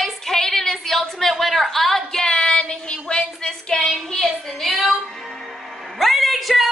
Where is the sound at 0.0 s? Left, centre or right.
Centre.